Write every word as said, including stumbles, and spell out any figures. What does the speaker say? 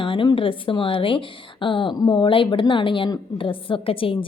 ഞാനും ഡ്രസ്സ് മാറി. മോളെ ഇവിടുന്നാണ് ഞാൻ ഡ്രസ്സൊക്കെ ചേഞ്ച്.